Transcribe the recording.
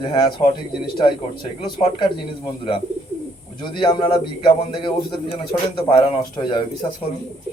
হ্যাঁ সঠিক জিনিসটাই করছে। এগুলো শর্টকাট জিনিস বন্ধুরা। যদি আপনারা বিজ্ঞাপন দেখে ওষুধের পিছনে ছোটেন তো পায়রা নষ্ট হয়ে যাবে, বিশ্বাস করুন।